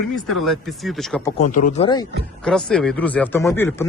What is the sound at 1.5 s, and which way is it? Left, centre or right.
Speech, left.